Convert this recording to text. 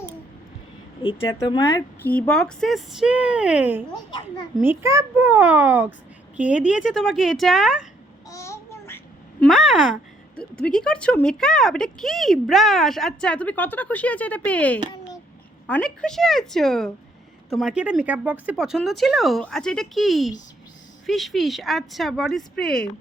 এটা তোমার কি বক্স এসছে? Makeup box. কে দিয়েছে তোমাকে এটা? মা। তুমি কি করছো? মেকআপ? এটা কি ব্রাশ? আচ্ছা, তুমি কতটা খুশি হয়েছো এটা পেয়ে? অনেক খুশি হয়েছো। তোমার কি এটা মেকআপ বক্সে পছন্দ ছিল? আচ্ছা, এটা কি? Fish fish. আচ্ছা, বডি স্প্রে।